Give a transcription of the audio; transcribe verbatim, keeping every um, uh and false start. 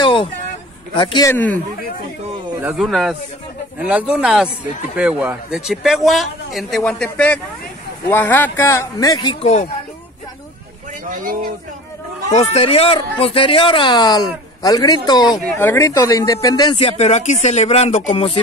Aquí en las dunas. En las dunas de Chipehua. De Chipehua, en Tehuantepec, Oaxaca, México. Posterior, posterior al, al grito, al grito de independencia, pero aquí celebrando como si